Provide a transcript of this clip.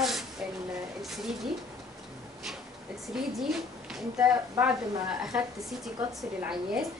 ال 3D. ال 3D انت بعد ما اخدت CT cuts للعيان.